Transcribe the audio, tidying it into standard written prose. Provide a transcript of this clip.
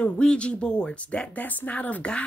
Ouija boards. That's not of God.